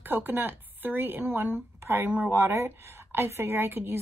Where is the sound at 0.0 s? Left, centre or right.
Right.